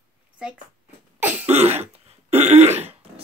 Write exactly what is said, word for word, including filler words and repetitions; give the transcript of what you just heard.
Six.